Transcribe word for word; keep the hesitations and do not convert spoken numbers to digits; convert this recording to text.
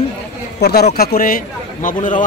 পর্দা রক্ষা করে মা বোনেরাও।